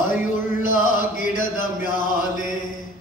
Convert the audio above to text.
ಕಾಯುಳ್ಳ ಗಿಡದ ಮ್ಯಾಲೆ.